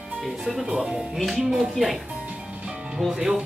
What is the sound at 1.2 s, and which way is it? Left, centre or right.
Speech, centre.